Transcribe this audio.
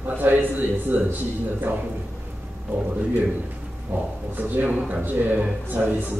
那蔡医师也是很细心的照顾我的岳母。我首先我们感谢蔡医师。